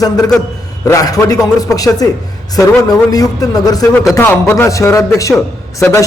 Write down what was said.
अंतर्गत राष्ट्रवादी काँग्रेस पक्षाचे सर्व नवनियुक्त नगरसेवक तथा अंबरनाथ शहराध्यक्ष सदाशिव.